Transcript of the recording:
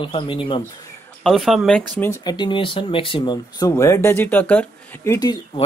Alpha minimum. Alpha max means attenuation maximum. So where does it occur? It is.